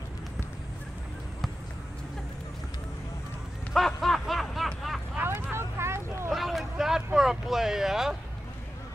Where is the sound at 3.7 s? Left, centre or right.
Centre.